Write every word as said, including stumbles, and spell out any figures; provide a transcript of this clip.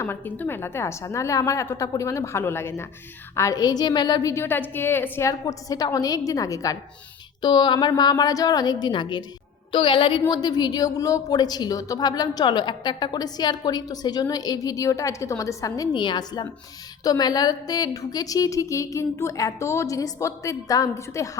আমার কিন্তু মেলাতে আসা, নাহলে আমার এতটা পরিমাণে ভালো লাগে না। আর এই যে মেলার ভিডিওটা আজকে শেয়ার করছি সেটা অনেক দিন আগেকার, তো আমার মা মারা যাওয়ার অনেক দিন আগের। তো গ্যালারির মধ্যে ভিডিওগুলো পড়েছিল, তো ভাবলাম চলো একটা একটা করে শেয়ার করি, তো সেই জন্য এই ভিডিওটা আজকে তোমাদের সামনে নিয়ে আসলাম। তো মেলাতে ঢুকেছি ঠিকই, কিন্তু এত জিনিসপত্রের দাম কিছুতে।